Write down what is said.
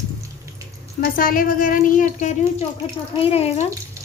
मसाले वगैरह नहीं ऐड कर रही हूँ, चोखा चोखा ही रहेगा।